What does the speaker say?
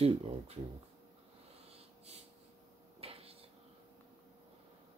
202.